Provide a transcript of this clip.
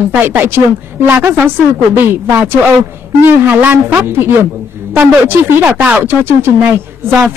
Dạy tại trường là các giáo sư của Bỉ và châu Âu như Hà Lan, Pháp, Thụy Điển. Toàn bộ chi phí đào tạo cho chương trình này do.